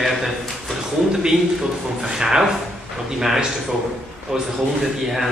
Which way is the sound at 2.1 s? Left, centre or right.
Centre.